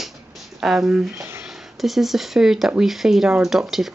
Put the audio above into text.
This is the food that we feed our adoptive